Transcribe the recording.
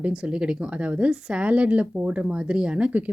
அப்படின்னு சொல்லி கிடைக்கும். அதாவது சாலடில் போடுற மாதிரியான.